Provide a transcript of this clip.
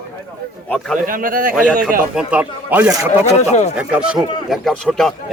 খালি ওই 1050, ওই 1050, 1100, 1100টা।